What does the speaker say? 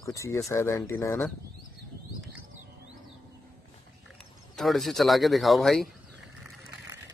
कुछ ये शायद एंटीना है ना, थोड़ी सी चला के दिखाओ भाई।